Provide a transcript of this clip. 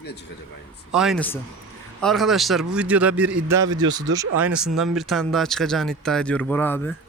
Ne çıkacak aynısı? Aynısı. Arkadaşlar, bu videoda bir iddia videosudur. Aynısından bir tane daha çıkacağını iddia ediyor Bora abi.